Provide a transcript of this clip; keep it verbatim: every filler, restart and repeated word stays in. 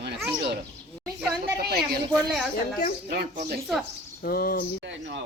મને ખંજોરો. મીસો અંદર નહીં આમ ઊભો લે અસલ. એમ કેમ? ત્રણ પગ જ છે. હા. નો.